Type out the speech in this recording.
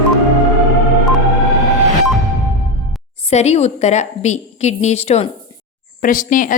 ಸರಿ ಉತ್ತರ B kidney stone. ಪ್ರಶ್ನೆ.